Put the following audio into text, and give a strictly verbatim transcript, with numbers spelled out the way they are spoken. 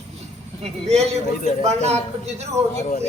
ಬೇಲಿ ಬಿಟ್ಟು ಬಣ್ಣ ಹಾಕುತ್ತಿದ್ರು ಹೋಗಿ.